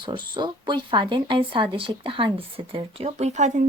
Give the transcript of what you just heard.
Sorusu bu ifadenin en sade şekli hangisidir diyor. Bu ifadenin